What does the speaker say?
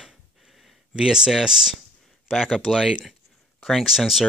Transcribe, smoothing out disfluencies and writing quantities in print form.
VSS, backup light, crank sensor.